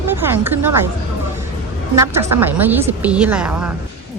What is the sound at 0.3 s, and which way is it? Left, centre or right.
Speech, centre.